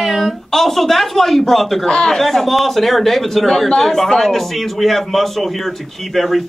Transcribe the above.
Also, that's why you brought the girls. Rebecca Moss and Aaron Davidson are here too. Behind the scenes, we have muscle here to keep everything.